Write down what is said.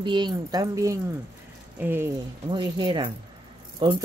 Bien, tan bien, como dijeran,